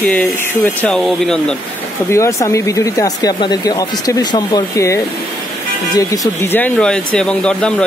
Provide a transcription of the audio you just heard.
শুভেচ্ছা ও অভিনন্দন। তো ভিউয়ার্স, আমি ভিডিওটিতে আজকে আপনাদেরকে অফিস টেবিল সম্পর্কে যে কিছু ডিজাইন রয়েছে এবং দরদাম রয়েছে।